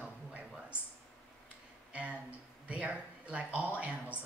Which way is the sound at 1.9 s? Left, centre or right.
Right.